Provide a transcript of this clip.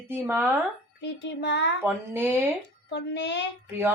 প্রীতিমা প্রীতিমা পণ্যে পণ্যে। প্রিয়ং।